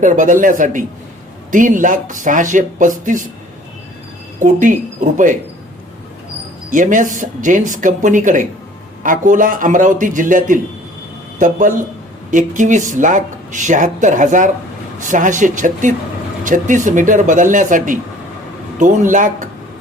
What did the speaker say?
बदलण्यासाठी 3,00,635 कोटी रुपये, MS gents कंपनीकडे अकोला, अमरावती जिल्ह्यातील तब्बल 21,76,636 मीटर बदलण्यासाठी 2 लाख.